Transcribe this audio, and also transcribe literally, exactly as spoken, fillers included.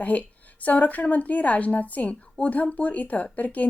आहे. संरक्षण मंत्री राजनाथ सिंग उधमपूर इथं तर.